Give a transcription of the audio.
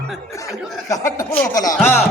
కాటం లోపల.